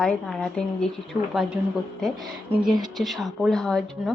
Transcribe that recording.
পায়ে দাঁড়াতে, নিজে কিছু উপার্জন করতে, নিজে হচ্ছে সফল হওয়ার জন্য।